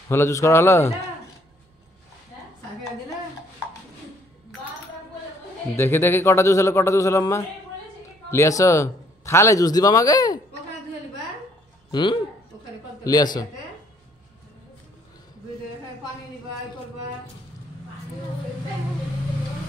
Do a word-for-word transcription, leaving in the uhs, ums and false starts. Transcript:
হলো জুস করা হলো? দেখে দেখে কটা জুস হলো, কটা জুস হলো আম্মা? লিয়ে আসো, থালে জুস দিবা আমাকে? হুম, লিয়ে আসো। পানি।